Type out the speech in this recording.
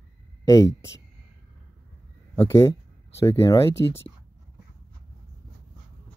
8. Okay, so you can write it.